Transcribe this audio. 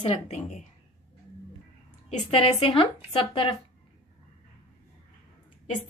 रख देंगे। इस तरह से हम सब तरफ इस।